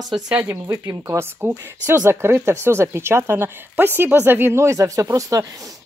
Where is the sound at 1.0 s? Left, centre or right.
Right.